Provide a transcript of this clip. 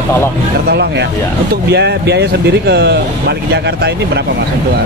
Tertolong ya. Untuk biaya sendiri ke balik ke Jakarta ini berapa, Mas? Untuk